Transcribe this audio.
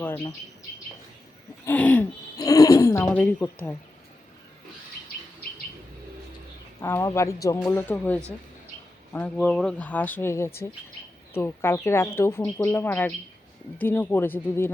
করে না, আমাদেরই করতে হয়। আর আমার বাড়ির জঙ্গলও তো হয়েছে, অনেক বড় বড় ঘাস হয়ে গেছে। তো কালকে রাত্রেও ফোন করলাম, আর একদিনও করেছে, দুদিন।